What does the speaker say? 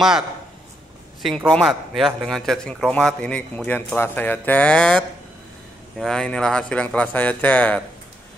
Sinkromat ya, dengan cat sinkromat ini kemudian telah saya cat ya, inilah hasil yang telah saya cat.